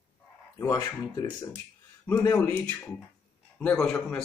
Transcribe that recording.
Eu acho muito interessante. No Neolítico, o negócio já começa